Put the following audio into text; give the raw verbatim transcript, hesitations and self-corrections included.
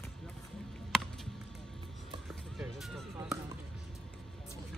Okay, let's go five nine.